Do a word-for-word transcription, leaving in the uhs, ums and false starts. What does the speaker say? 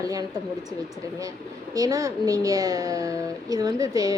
கல்யாணத்தை முடித்து வச்சுருங்க. ஏன்னா நீங்கள் இது வந்து தே.